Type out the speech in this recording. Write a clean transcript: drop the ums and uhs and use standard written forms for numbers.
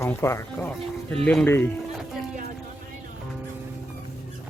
ของฝากก็เป็นเรื่องดี